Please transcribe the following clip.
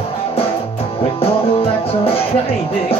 When all the lights are shining.